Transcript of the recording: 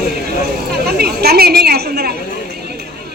தம்பி, நீங்க சுந்தரம்.